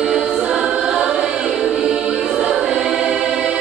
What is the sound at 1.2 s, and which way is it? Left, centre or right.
Choir, centre.